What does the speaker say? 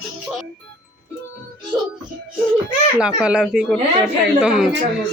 লাফালাফি করতে করতে একদম।